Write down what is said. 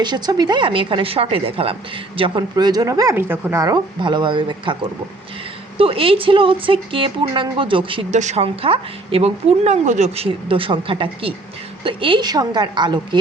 এসেছো বিধায় আমি এখানে শর্টে দেখালাম, যখন প্রয়োজন হবে আমি তখন আরও ভালোভাবে ব্যাখ্যা করব। তো এই ছিল হচ্ছে কে পূর্ণাঙ্গ যোগসিদ্ধ সংখ্যা এবং পূর্ণাঙ্গ যোগসিদ্ধ সংখ্যাটা কি। তো এই সংজ্ঞার আলোকে